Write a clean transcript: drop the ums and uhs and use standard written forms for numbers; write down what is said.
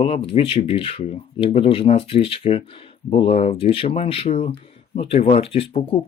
Була б вдвічі більшою. Якби довжина стрічки була вдвічі меншою, ну то й вартість покупки.